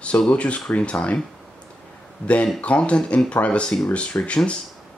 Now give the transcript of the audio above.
So go to screen time, then content and privacy restrictions.